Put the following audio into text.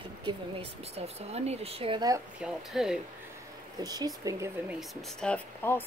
Giving me some stuff, so I need to share that with y'all too, because she's been giving me some stuff also.